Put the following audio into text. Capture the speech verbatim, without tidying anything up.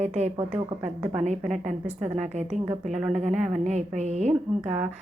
అయితే అయిపోతే ఒక పెద్ద పని అయిపోయినట్టు అనిపిస్తుంది నాకైతే. ఇంకా పిల్లలు ఉండగానే అవన్నీ అయిపోయాయి. ఇంకా.